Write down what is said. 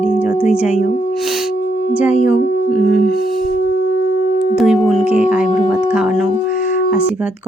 যতই যাই হোক। যাই হোক, দুই বোনকে আইবুড়ো ভাত খাওয়ানো, আশীর্বাদ।